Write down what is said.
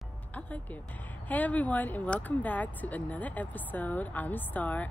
I like it. Hey everyone, and welcome back to another episode. I'm Starr.